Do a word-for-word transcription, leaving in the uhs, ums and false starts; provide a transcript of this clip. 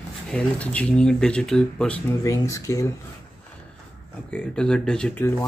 Health Genie digital personal weighing scale. Okay, it is a digital one.